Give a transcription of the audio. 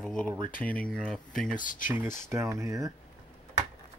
A little retaining thingus chingus down here.